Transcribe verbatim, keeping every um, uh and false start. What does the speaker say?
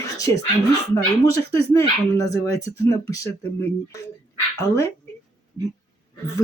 Чесно, не знаю. Може, хтось знає, як воно називається, то напишете мені. Але.